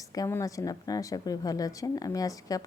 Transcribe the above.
কেমন আছেন আপনারা? আশা করি ভালো আছেন। আমি আজকে।